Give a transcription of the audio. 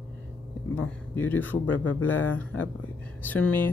Bon, beautiful, blah, blah, blah. Swimming.